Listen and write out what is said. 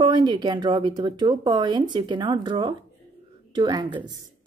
Point you can draw with 2 points, you cannot draw two angles.